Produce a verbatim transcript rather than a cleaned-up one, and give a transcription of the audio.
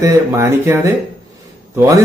മാനിക്കാതെ തോന്നി.